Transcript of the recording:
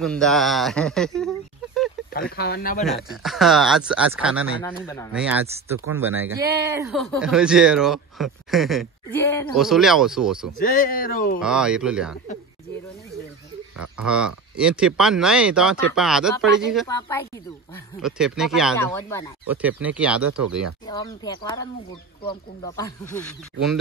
ગુંદા. ખાલી ખાવાનું ના બનાવતી. आज खाना नहीं। खाना नहीं बनाना। नहीं, आज तो कौन बनाएगा? ઝેરો. ઓછું લે, ઓછું ઓછું. ઝેરો. હા, એટલું લે. ઝેરો ને ઝેરો. હા, એ થેપા નહીં તો થેપા આદત પડી ગઈ છે. પપ્પાએ કીધું. वो थेपने की आदत, આવો જ બનાય. वो थेपने की आदत हो गई। આમ ફેંકવાનો હું આમ કુંડો પાડું. કુંડ.